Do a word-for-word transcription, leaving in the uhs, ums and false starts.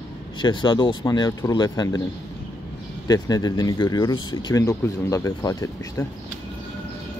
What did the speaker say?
Şehzade Osman Ertuğrul Efendi'nin defnedildiğini görüyoruz. iki bin dokuz yılında vefat etmişti.